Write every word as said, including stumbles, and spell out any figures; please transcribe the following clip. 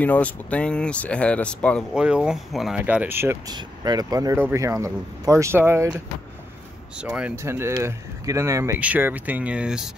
Few noticeable things. It had a spot of oil when I got it shipped right up under it over here on the far side. So I intend to get in there and make sure everything is